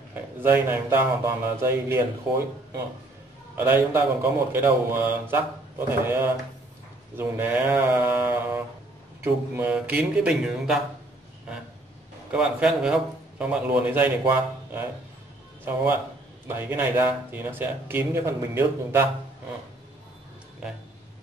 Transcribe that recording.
Dây này chúng ta hoàn toàn là dây liền khối. Ở đây chúng ta còn có một cái đầu rắc có thể dùng để chụp kín cái bình của chúng ta. Đấy. Các bạn khoét một cái hốc cho bạn luồn cái dây này qua. Đấy. Sau các bạn đẩy cái này ra thì nó sẽ kín cái phần bình nước của chúng ta. Đây.